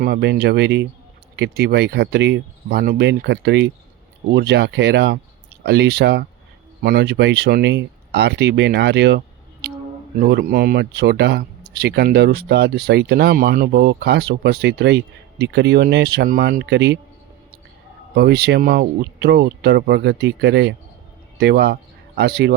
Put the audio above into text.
બેન ઝવેરી, કીર્તિભાઈ ખત્રી, ભાનુબેન ખત્રી, ઉર્જા ખેરા, અલીસા, મનોજભાઈ સોની, આરતીબેન આર્ય, નૂર મોહમ્મદ સોઢા, સિકંદર ઉસ્તાદ સહિતના મહાનુભાવો ખાસ ઉપસ્થિત રહી દીકરીઓને સન્માન કરી ભવિષ્યમાં ઉત્તરોત્તર પ્રગતિ કરે તેવા આશીર્વાદ.